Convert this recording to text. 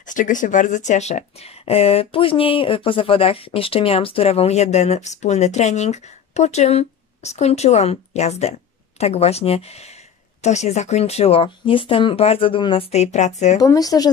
Z czego się bardzo cieszę. Później po zawodach jeszcze miałam z Turawą jeden wspólny trening, po czym skończyłam jazdę. Tak właśnie to się zakończyło. Jestem bardzo dumna z tej pracy, bo myślę, że